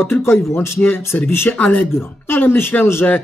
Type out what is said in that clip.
tylko i wyłącznie w serwisie Allegro. Ale myślę, że